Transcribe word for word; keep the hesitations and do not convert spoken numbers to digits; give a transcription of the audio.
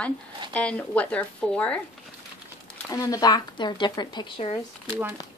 And what they're for. And then the back, there are different pictures if you want.